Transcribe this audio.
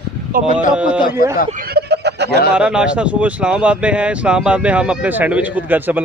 और हमारा नाश्ता सुबह इस्लामाबाद में है। इस्लामाबाद में हम अपने सैंडविच खुद घर से बना।